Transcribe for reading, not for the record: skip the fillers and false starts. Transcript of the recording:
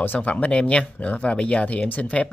Sản phẩm bên em nha. Đó, và bây giờ thì em xin phép.